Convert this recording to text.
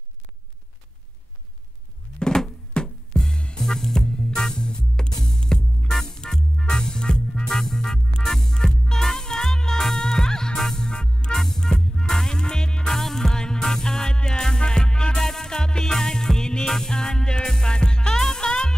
I met a man the other night. He got scorpion in his underpants. Oh, mama.